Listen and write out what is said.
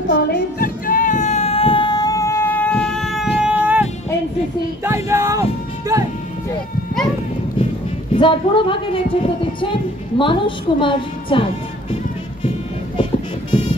College NCC, যার পুরোভাগে নেতৃত্ব দিচ্ছেন মানস কুমার চাঁদ।